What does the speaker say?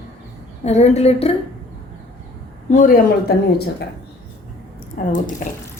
2 litre 100 ml தண்ணி வச்சுருக்கிறேன், அதை ஊற்றிக்கலாம்.